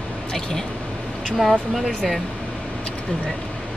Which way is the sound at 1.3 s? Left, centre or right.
Centre.